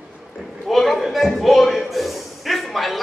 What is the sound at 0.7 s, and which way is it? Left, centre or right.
A man's voice, centre.